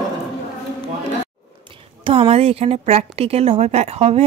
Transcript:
তো আমাদের এখানে প্র্যাকটিক্যাল হবে।